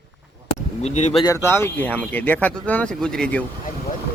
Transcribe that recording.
ગુજરી બજાર તો આવી ગઈ, આમાં કે દેખાતું તો નથી ગુજરી જેવું.